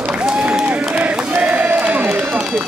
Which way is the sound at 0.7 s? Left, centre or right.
Right.